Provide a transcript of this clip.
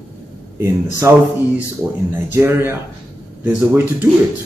in the Southeast or in Nigeria, there's a way to do it.